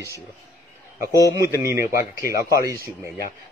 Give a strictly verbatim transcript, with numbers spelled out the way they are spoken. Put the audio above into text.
ရှုအခုမှုတနီနေပွားကခေလာခေါ်လေးရှုမေညာ။